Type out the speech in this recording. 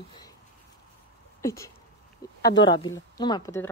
Uite, adorabilă. Nu mai pot de.